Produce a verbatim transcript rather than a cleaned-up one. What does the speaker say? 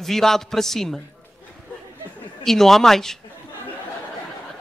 Virado para cima. E não há mais.